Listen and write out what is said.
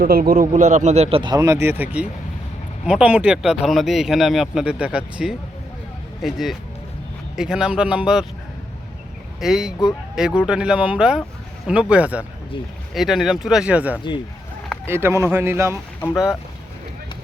Total গরুগুলার আপনাদের একটা ধারণা দিয়ে থাকি, মোটামুটি একটা ধারণা দিয়ে এখানে আমি আপনাদের দেখাচ্ছি। এই যে এখানে আমরা নাম্বার এই গরুটা নিলাম আমরা 90,000। জি। এইটা নিলাম 84,000। জি। এইটা মনে হয় নিলাম আমরা।